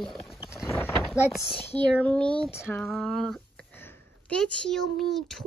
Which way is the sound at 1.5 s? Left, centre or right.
Centre.